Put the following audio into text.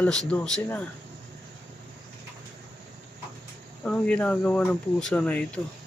Alas 12 na. Anong ginagawa ng pusa na ito?